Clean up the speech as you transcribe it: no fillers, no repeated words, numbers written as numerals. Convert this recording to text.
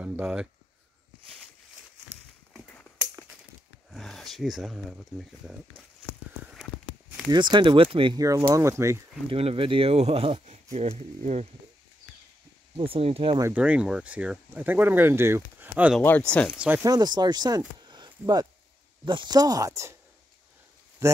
By. Jeez, I don't know what to make of that. You're just kind of with me. You're along with me. I'm doing a video while you're listening to how my brain works here. I think what I'm going to do... Oh, the large cent. So I found this large cent, but the thought